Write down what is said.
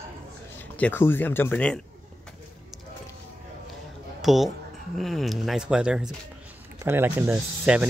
Jacuzzi, I'm jumping in. Pool. Nice weather. It's probably like in the 70s.